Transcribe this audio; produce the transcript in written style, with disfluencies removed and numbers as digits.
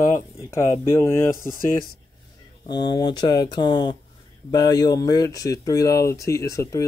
It's called Billionaire Success. I want y'all to come buy your merch. It's $3. It's a $3.